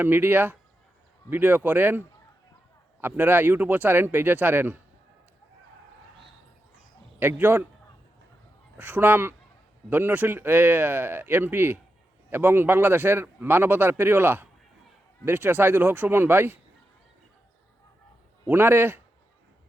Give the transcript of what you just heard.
Media video করেন, আপনারা ইউটিউবও ছাড়েন, পেজে ছাড়েন। একজন সুনাম ধন্যশীল এমপি এবং বাংলাদেশের মানবতার পেরিওলা ব্যারিস্টার সাইদুল হক সুমন ভাই, উনারে।